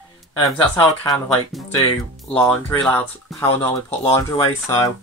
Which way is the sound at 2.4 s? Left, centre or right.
Centre.